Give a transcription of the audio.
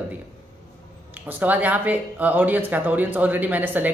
दिया। उसके बाद यहाँ पे ऑडियंस का था, ऑडियंस ऑलरेडी मैंने सेलेक्ट।